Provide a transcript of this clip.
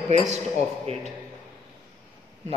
Best of it.